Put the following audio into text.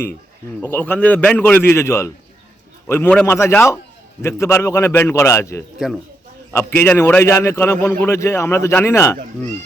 ওখান থেকে ব্যান্ড করে দিয়েছে জল। ওই মোড়ে মাথা যাও, দেখতে পারবে ওখানে ব্যান্ড করা আছে। কেন? আর কে জানে, ওরাই জানে কেন ফোন করেছে, আমরা তো জানি না।